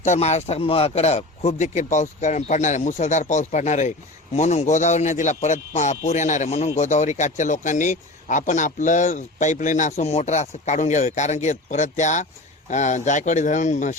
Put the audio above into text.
तर महाराष्ट्राकडं खूप देखील पाऊस पडणार आहे, मुसळधार पाऊस पडणार आहे. म्हणून गोदावरी नदीला परत पूर येणार आहे. म्हणून गोदावरी काठच्या लोकांनी आपण आपलं पाईपलाईन असो, मोटर असं काढून घ्यावे, कारण की परत त्या जायकवाडी धरण.